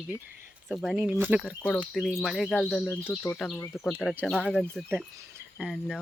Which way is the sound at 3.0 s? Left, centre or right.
Left.